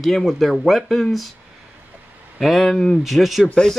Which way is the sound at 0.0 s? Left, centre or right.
Centre.